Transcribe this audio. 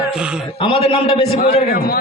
আমাদের নামটা বেশি প্রচার কেন?